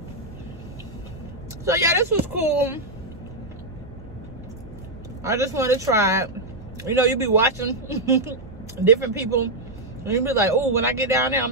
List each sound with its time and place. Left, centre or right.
1.6 s speech: centre
5.2 s speech: centre